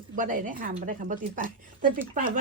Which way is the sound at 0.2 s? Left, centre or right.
Right.